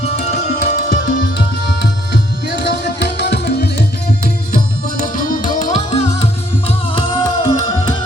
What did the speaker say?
કેદાર કે મરમટણે.